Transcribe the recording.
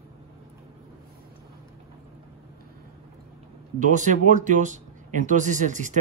12 voltios, entonces el sistema